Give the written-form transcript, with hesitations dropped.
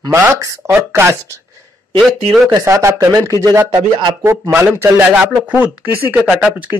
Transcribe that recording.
Marks और cast, ये तीनों के साथ आप कमेंट कीजिएगा, तभी आपको मालूम चल जाएगा। आप लोग खुद किसी के कट ऑफ की।